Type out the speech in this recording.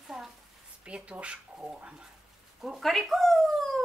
С петушком. Кукареку!